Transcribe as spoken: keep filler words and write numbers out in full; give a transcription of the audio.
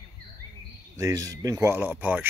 There's been quite a lot of pike.